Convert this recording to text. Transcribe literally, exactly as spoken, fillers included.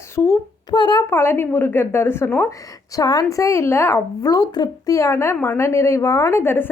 சூப்பராக பழனி முருகர் தரிசனம், சான்ஸே இல்லை. அவ்வளோ திருப்தியான மனநிறைவான தரிசனம்.